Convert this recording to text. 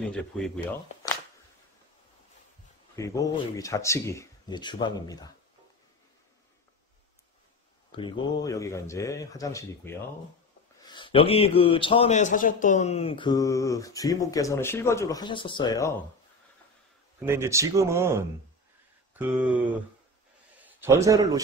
이제 보이고요. 그리고 여기 좌측이 이제 주방입니다. 그리고 여기가 이제 화장실이고요. 여기 그 처음에 사셨던 그 주인분께서는 실거주를 하셨었어요. 근데 이제 지금은 그 전세를 놓으.